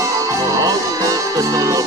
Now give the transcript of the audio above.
Og